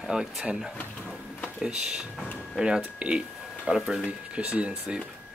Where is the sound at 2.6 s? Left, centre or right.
Centre.